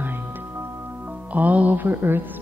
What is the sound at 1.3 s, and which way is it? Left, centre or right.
Speech, right.